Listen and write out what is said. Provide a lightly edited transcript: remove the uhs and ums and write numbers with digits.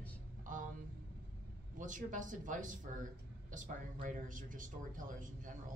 What's your best advice for aspiring writers or just storytellers in general?